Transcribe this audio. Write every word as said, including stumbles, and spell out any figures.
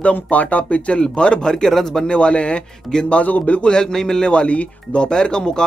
एकदम पाटा पिच, भर भर के रन्स बनने वाले हैं, गेंदबाजों को बिल्कुल हेल्प नहीं मिलने वाली। दोपहर का मुकाबला।